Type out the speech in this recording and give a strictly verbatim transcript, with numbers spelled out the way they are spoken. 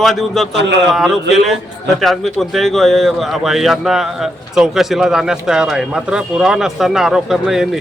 देऊन जर चौ- आरोप केले तर त्यात मी कोणत्याही ग- यांना चौकशीला जाण्यास तयार आहे. मात्र पुरावा नसताना आरोप करणं हे.